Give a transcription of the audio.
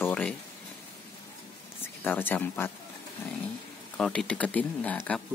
Sore sekitar jam 4. Nah, ini kalau dideketin, nah kabur.